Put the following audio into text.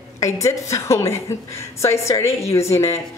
I did film it, so I started using it.